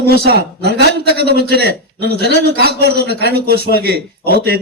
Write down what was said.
ಮೋಸ, ನನಗಾಗಿರ್ತಕ್ಕಂಥ ವಂಚನೆ ನನ್ನ ಜನಾಂಗಕ್ಕೆ ಆಗ್ಬಾರ್ದು ಅನ್ನೋ ಕಾರಣಕ್ಕೋಸ್ಕರವಾಗಿ ಅವತ್ತು.